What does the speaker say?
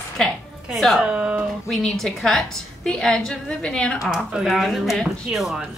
Okay. Okay, so we need to cut the edge of the banana off about an inch. Oh, you're going to leave the peel on.